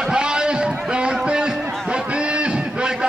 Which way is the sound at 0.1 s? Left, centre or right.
Centre.